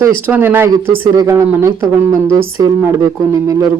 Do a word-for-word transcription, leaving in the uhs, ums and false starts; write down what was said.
So ಎಷ್ಟೊಂದು ದಿನ ಆಗಿತ್ತು ಸೀರೆಗಳನ್ನ ಮನೆಗೆ ತಗೊಂಡ್ ಬಂದು ಸೇಲ್ ಮಾಡಬೇಕು, ನಿಮ್ಮೆಲ್ಲರಿಗೂ.